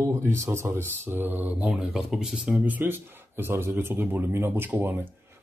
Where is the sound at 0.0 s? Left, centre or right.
Right.